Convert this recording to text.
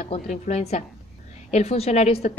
Contra influenza. El funcionario estatal.